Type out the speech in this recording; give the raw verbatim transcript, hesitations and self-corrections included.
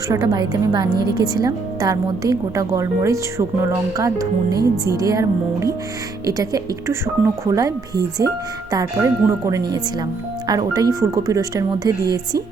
মশলাটা বাড়িতে আমি বানিয়ে রেখেছিলাম, তার মধ্যে গোটা গোলমরিচ, শুকনো লঙ্কা, ধনে, জিরে আর মৌরি এটাকে একটু শুকনো খোলায় ভেজে তারপরে গুঁড়ো করে নিয়েছিলাম, আর ওটাই ফুলকপি রোস্টের মধ্যে দিয়েছি।